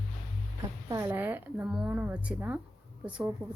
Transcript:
கத்தாழை இந்த மூணும் வச்சு தான் இப்போ சோப்பு.